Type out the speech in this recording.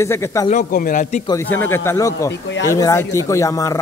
Dice que estás loco, mira, el tico diciendo que estás loco. Y mira, el tico ya amarrado.